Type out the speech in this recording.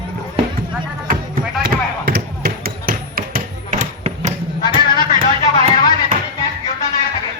पेंडॉलच्या बाहेर व्हा. सगळेजण पेंडॉलच्या बाहेर व्हा, नाही तर मी कॅप घेऊन जाणार सगळे.